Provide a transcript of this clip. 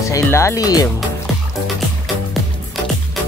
Sa ilalim.